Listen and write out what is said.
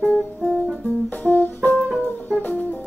(no speech)